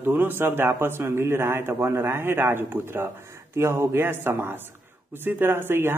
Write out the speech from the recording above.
दोनों शब्द आपस में मिल रहा है तो बन रहा है राजपुत्र, तो यह हो गया समास। उसी तरह से यहाँ।